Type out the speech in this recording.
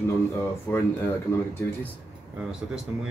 On foreign economic activities. Соответственно, мы